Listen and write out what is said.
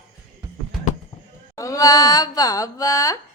বাবা বাবা।